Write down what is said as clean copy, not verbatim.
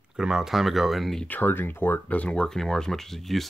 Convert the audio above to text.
good amount of time ago, and the charging port doesn't work anymore as much as it used